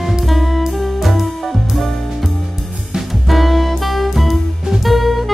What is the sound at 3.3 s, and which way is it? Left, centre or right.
Music, centre.